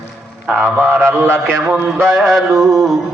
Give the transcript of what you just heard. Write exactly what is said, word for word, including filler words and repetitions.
আমার আল্লাহ কেমন দয়ালু।